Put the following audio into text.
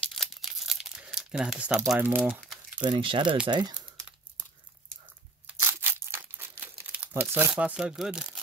Gonna have to start buying more Burning Shadows, eh? But so far so good.